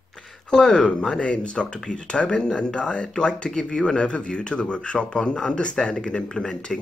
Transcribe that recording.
Hello, my name's Dr. Peter Tobin, and I'd like to give you an overview to the workshop on understanding and implementing